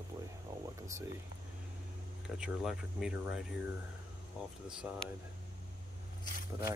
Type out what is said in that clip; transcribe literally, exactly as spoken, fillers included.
I'll look and see. Got your electric meter right here off to the side. But